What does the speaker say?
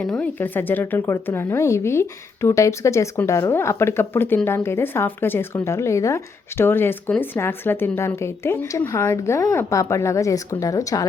నేను ఇక్కడ సజ్జ రొట్టెలు కొడుతున్నాను. ఇవి 2 టైప్స్గా చేసుకుంటారు. అప్పటికప్పుడు తినడానికి అయితే సాఫ్ట్గా చేసుకుంటారు, లేదా స్టోర్ చేసుకుని స్నాక్స్లా తినడానికి అయితే కొంచెం హార్డ్గా పాపడ్లాగా చేసుకుంటారు. చాలా.